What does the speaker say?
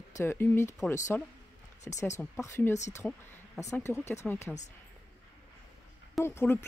Humides pour le sol. Celles-ci, elles sont parfumées au citron à 5,95 €. Pour le